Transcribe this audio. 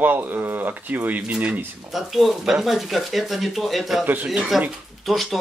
Активы Евгения Анисимова. Да то, понимаете, как это не то, это, То есть у них то, что.